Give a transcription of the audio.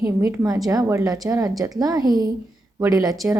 हे मीठ माझ्या वडिलाच्या राज्यातलं आहे. वडिलाचे.